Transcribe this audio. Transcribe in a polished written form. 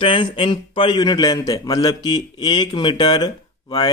In per unit length है, मतलब कि 1 मीटर वायर।